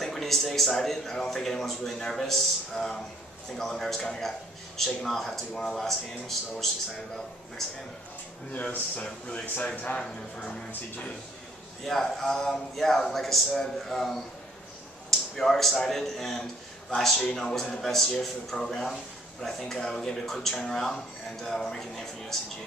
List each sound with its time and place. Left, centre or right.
0.0 s speech: centre
8.9 s speech: left
11.8 s speech: centre